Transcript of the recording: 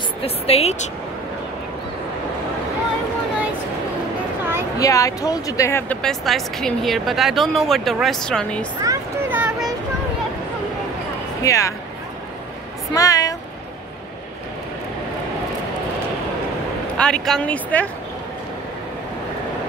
The stage. I want ice cream. There's ice cream. Yeah, I told you they have the best ice cream here, but I don't know where the restaurant is. After that restaurant, we have to come here. Yeah. Smile. Արի կանգնի ստեղ։